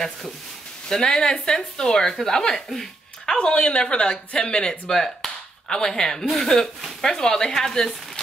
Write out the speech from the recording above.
That's cool. The 99-cent store, because I was only in there for like 10 minutes, but I went ham. First of all, they had this.